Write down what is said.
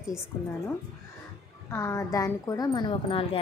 తీసుకున్నాను. దాన్ని కూడా మనం ఒక 4.